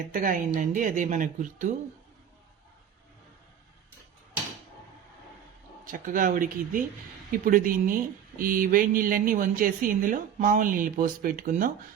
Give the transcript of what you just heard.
మెత్తగా అయిందండి, అదే మన గుర్తు. చక్కగా ఉడికింది. ఇప్పుడు దీన్ని ఈ వేడి నీళ్ళన్నీ వంచేసి ఇందులో మామూలు నీళ్ళు పోసి పెట్టుకుందాం.